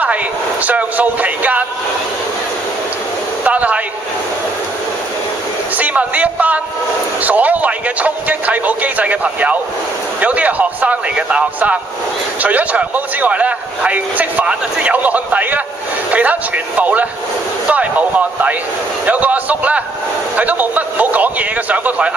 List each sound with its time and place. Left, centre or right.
0.0 s speech: right
3.4 s a sound: centre
5.8 s a man's voice: centre